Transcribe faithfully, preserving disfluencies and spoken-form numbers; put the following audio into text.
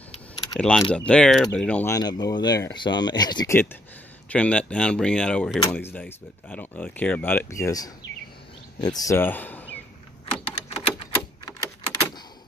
It lines up there, but it don't line up over there. So I may have to get trim that down and bring that over here one of these days. But I don't really care about it because it's uh,